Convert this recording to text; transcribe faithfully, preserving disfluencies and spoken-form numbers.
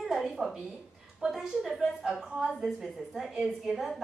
Similarly for B, potential difference across this resistor is given